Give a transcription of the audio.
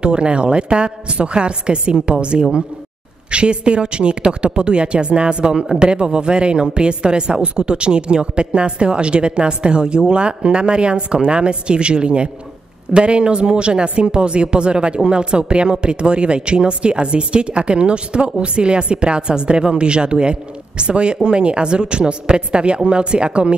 Kultúrneho leta Sochárske sympózium. Šiestý ročník tohto podujatia s názvom Drevo vo verejnom priestore sa uskutoční v dňoch 15. až 19. júla na Mariánskom námestí v Žiline. Verejnosť môže na sympóziu pozorovať umelcov priamo pri tvorivej činnosti a zistiť, aké množstvo úsilia si práca s drevom vyžaduje. Svoje umenie a zručnosť predstavia umelci ako